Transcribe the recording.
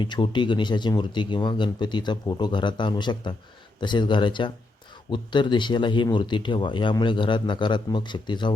छोटी गणेशाची मूर्ती किंवा गणपतीचा फोटो घरात आणू शकता. तसेच घराच्या उत्तर दिशेला ही मूर्ती ठेवा. यामुळे घरात नकारात्मक शक्तीचा.